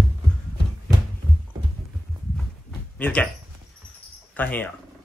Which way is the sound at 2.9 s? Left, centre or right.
Centre.